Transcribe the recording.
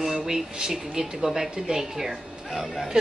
She could get to go back to daycare. All right.